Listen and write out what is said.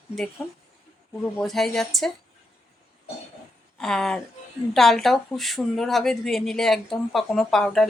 দেখুন পুরো বোঝাই যাচ্ছে। আর ডালটাও খুব সুন্দরভাবে ধুয়ে নিলে একদম কোনো পাউডার।